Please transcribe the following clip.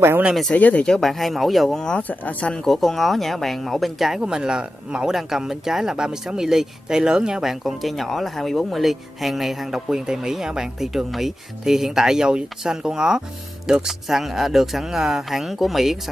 Bạn, hôm nay mình sẽ giới thiệu cho các bạn hai mẫu dầu con ó xanh của con ó nha các bạn. Mẫu bên trái của mình là mẫu đang cầm bên trái là 36mm, chai lớn nha các bạn, còn chai nhỏ là 24mm. Hàng này hàng độc quyền tại Mỹ nha các bạn, thị trường Mỹ. Thì hiện tại dầu xanh con ó được sẵn hãng của Mỹ.